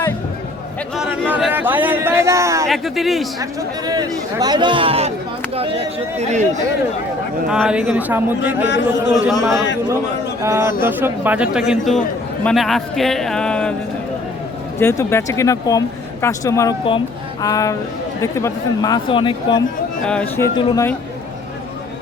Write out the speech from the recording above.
130। আর এখানে সামুদ্রিক এগুলো ফ্রোজেন মাছগুলো। আর দর্শক, বাজারটা কিন্তু মানে আজকে যেহেতু বেচা কিনা কম, কাস্টমারও কম, আর দেখতে পাচ্ছেন মাছও অনেক কম সেই তুলনায়।